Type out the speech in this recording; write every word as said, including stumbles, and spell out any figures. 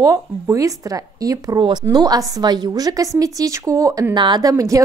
быстро и просто. Ну а свою же косметичку надо мне.